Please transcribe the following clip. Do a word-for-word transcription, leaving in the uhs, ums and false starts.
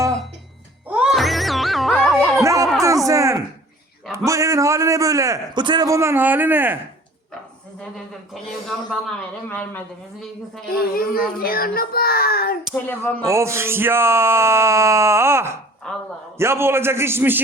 Ne yaptın sen? Bu evin hali ne böyle? Bu telefonun hali ne? Ben size dedim televizyonu bana verin, vermediniz. Bilgisayarı verin, vermediniz. Telefonları Of verin. ya. Allah Allah. Ya bu olacak işmiş.